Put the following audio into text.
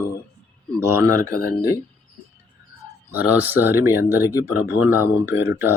బాగున్నారు కదండి. మరోసారి మీ అందరికీ ప్రభు నామం పేరుట.